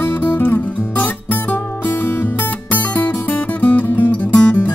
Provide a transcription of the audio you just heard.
(no speech)